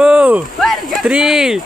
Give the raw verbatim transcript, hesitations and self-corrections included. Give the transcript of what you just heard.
Two, three.